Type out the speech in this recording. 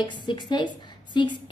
X 6x 6.